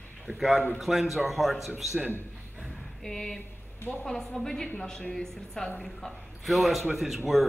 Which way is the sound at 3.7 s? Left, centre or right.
Left.